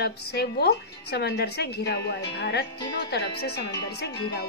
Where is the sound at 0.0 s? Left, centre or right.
Left.